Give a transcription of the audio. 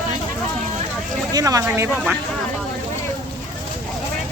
เมื่อกี้เรามาทางนี้เปล่าวะ?